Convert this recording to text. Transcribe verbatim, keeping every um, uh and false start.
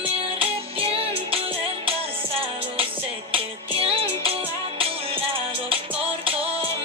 Me arrepiento del pasado, sé que el tiempo a tu lado corto.